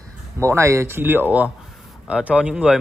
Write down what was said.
Mẫu này trị liệu cho những người.